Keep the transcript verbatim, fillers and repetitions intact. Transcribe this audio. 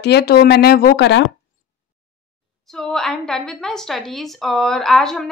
है, तो मैंने वो करा। So I am done with my studies और आज हमने।